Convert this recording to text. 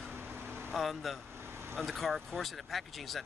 On the car, of course, and the packaging is not